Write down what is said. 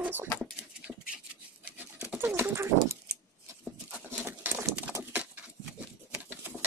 进去，这里分头。